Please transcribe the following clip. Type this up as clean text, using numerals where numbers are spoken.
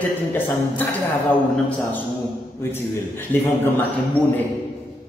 Tèt sa nan travay ou nanm sa sou ou, retire l. Leve yon granm maten bonè.